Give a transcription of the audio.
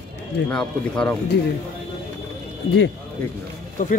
मैं आपको दिखा रहा हूँ। जी जी जी, एक मिनट। तो फिर।